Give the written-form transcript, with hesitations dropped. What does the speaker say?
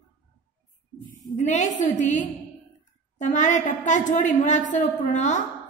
જ્ઞેય સુધી તમારે ટપકા જોડી મૂળાક્ષરો પૂર્ણ.